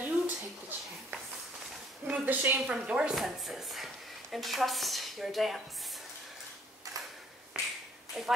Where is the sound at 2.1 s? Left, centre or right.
Right.